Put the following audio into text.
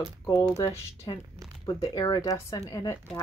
Goldish tint with the iridescent in it. That